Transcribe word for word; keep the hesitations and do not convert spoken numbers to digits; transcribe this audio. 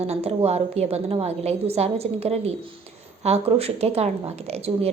ನಂತರವೂ ಆರೋಪಿಯ ಬಂಧನವಾಗಿಲ್ಲ. ಇದು ಸಾರ್ವಜನಿಕರಲ್ಲಿ ಆಕ್ರೋಶಕ್ಕೆ ಕಾರಣವಾಗಿದೆ. ಜೂನಿಯರ್.